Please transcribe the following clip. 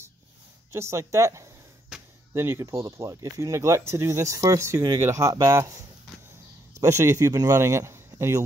Just like that. Then you can pull the plug. If you neglect to do this first, you're going to get a hot bath, especially if you've been running it, and you'll